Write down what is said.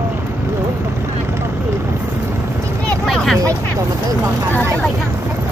3ខាំ 3ខាំ ក៏មកទៅបងខាំ 3ខាំ។